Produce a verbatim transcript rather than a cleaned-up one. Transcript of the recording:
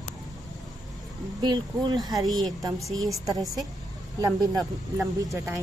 बिल्कुल हरी एकदम से, ये इस तरह से लंबी लंबी जटाएं।